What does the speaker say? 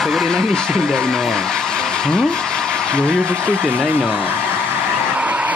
そこで何してんだいの。ん？余裕ぶっこいてないの。